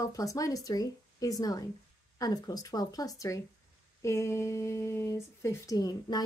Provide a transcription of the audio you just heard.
12 plus minus 3 is 9. And of course, 12 plus 3 is 15. Now